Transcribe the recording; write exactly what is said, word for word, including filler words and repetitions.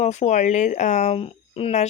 Of ওয়ার্ল্ডে। ওনার।